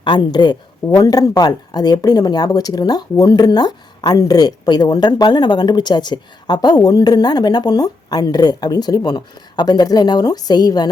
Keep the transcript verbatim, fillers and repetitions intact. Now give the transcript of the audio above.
அன்று. ஒன்றன் பால், அது எப்படி நம்ம ஞாபகம் வச்சுக்கிறோம்னா ஒன்றுன்னா அன்று. இப்போ இதை ஒன்றன் பால்னு நம்ம கண்டுபிடிச்சாச்சு. அப்போ ஒன்றுன்னா நம்ம என்ன பண்ணணும்? அன்று அப்படின்னு சொல்லி போகணும். அப்போ இந்த இடத்துல என்ன வரும்? செய்வன.